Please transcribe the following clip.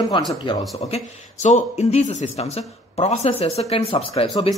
Concept here also. Okay, so in these systems, processes can subscribe. So